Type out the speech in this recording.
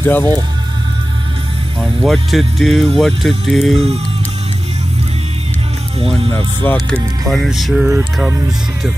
Devil on what to do when the fucking Punisher comes to.